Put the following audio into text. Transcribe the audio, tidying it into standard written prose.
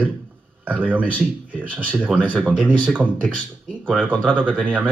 A Leo Messi, es así de Con ese contrato. En ese contexto. Con el contrato que tenía.